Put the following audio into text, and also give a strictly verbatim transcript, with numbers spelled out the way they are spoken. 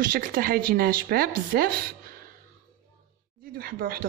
الشكل تاعها يجينا شباب بزاف. نزيدو حبه واحدة.